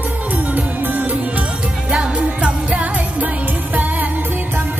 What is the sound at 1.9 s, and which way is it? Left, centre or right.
Music, right.